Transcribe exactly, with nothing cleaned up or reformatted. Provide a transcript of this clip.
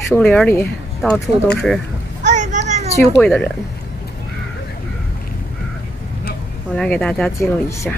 树林里到处都是聚会的人，我来给大家记录一下。